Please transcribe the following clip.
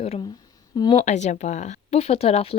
Mu acaba? Bu fotoğraflar.